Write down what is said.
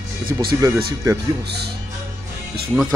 Es imposible decirte adiós. Es un